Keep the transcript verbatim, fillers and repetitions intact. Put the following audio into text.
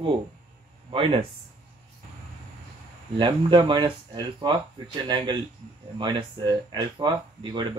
Four minus lambda minus alpha, friction angle minus uh, alpha divided by.